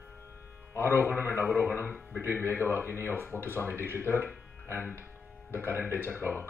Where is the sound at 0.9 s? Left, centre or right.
Left.